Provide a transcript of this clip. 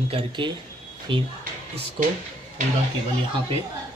करके फिर इसको पूरा केबल यहाँ पे।